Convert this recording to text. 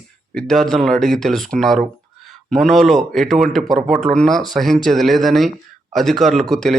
విద్యార్థులను అడిగి తెలుసుకున్నారు. మోనోలో ఎటువంటి పొరపాట్లున్నా సహించేది లేదని అధికారులకు తెలియ.